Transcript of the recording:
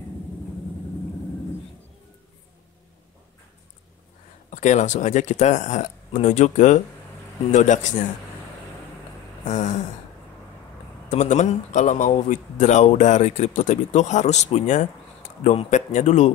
Oke, langsung aja kita menuju ke Indodax-nya. Nah, teman-teman kalau mau withdraw dari CryptoTab itu harus punya dompetnya dulu.